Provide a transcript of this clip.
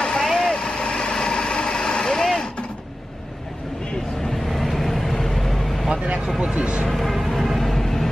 ওদের 125।